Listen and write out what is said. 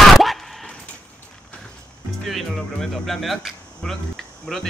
Estoy bien, os lo prometo. En plan, me da brote.